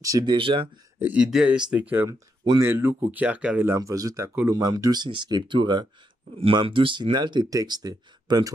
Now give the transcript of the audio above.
Și deja, ideea este că unele lucruri chiar care le-am văzut acolo, m-am dus în Scriptură, m-am dus în alte texte pentru